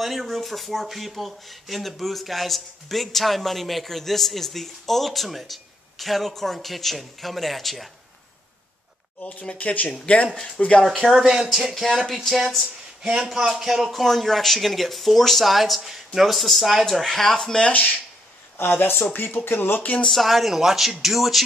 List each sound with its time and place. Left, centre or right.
0.0 s speech: centre
9.2 s speech: left
10.8 s speech: centre
13.0 s speech: centre
17.6 s speech: left
18.6 s speech: left
19.1 s speech: left
20.1 s speech: centre